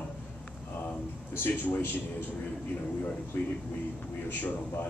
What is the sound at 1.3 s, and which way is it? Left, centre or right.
Speech, left.